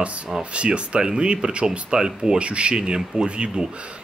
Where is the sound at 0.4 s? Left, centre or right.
Right.